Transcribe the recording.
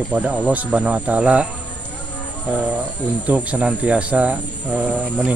Kepada Allah Subhanahu wa Taala untuk senantiasa.